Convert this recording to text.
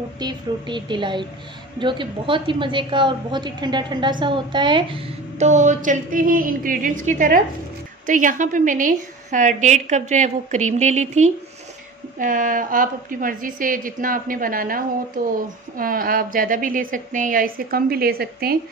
Tutti frutti delight, जो कि बहुत ही मज़े का और बहुत ही ठंडा ठंडा सा होता है। तो चलते हैं इंग्रेडिएंट्स की तरफ। तो यहाँ पे मैंने 1.5 कप जो है वो क्रीम ले ली थी। आप अपनी मर्ज़ी से जितना आपने बनाना हो तो आप ज़्यादा भी ले सकते हैं या इससे कम भी ले सकते हैं।